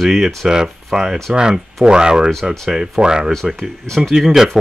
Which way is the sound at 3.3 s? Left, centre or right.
Centre.